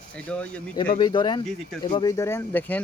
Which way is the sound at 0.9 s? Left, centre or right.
Centre.